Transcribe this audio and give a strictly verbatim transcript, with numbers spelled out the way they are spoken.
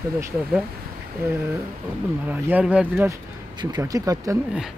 Arkadaşlar da e, bunlara yer verdiler. Çünkü hakikaten.